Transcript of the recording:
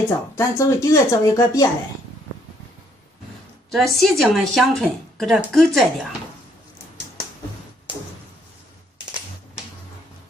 咱做几个做一个别来。这洗净的香椿，给这勾摘掉。